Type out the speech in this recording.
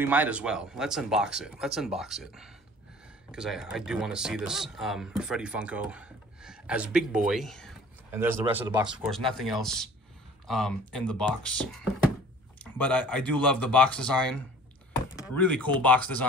We might as well. Let's unbox it. Let's unbox it. Because I do want to see this Freddy Funko as Big Boy. And there's the rest of the box, of course. Nothing else in the box. But I do love the box design. Really cool box design.